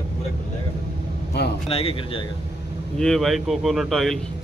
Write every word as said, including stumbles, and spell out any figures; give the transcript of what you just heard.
पूरा खुल जाएगा। हाँ। बनाएगा, गिर जाएगा। ये भाई कोकोनट ऑयल।